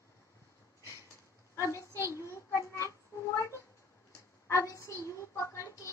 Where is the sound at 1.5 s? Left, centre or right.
Left.